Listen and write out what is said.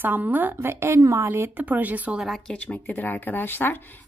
Kapsamlı ve en maliyetli projesi olarak geçmektedir arkadaşlar.